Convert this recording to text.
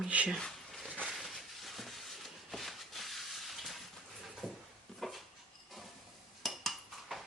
Mi się.